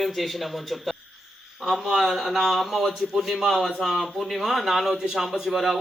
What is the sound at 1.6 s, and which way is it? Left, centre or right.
Speech, centre.